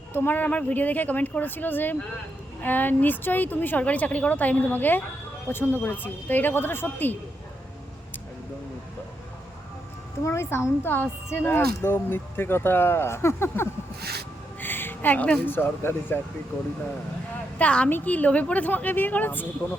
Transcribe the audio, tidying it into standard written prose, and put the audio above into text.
তোমার আর আমার ভিডিও দেখে কমেন্ট করেছিল যে নিশ্চয়ই তুমি সরকারি চাকরি করো, তাই আমি তোমাকে পছন্দ করেছি। তো এটা কতটা সত্যি? একদম মিথ্যা। তোমার ওই সাউন্ড তো আসছে না। একদম মিথ্যে কথা। একদম। আমি সরকারি চাকরি করি না। তা আমি কি লোভে পড়ে তোমাকে বিয়ে করেছি? আমি কোনো